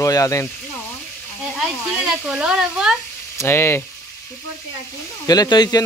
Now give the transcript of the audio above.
Allá adentro. No. Hay chile de colores, vos. Sí, porque aquí no. Yo le estoy diciendo.